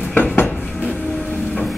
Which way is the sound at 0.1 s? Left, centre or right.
Left.